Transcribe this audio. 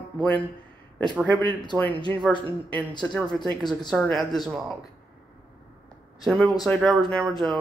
Wind is prohibited between June 1st and September 15th because of concern to add this smog. Cinemovel will say drivers an average of